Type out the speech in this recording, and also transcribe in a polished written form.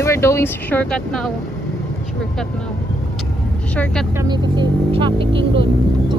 We're doing shortcut now. Shortcut now. Shortcut kami kasi trafficking doon.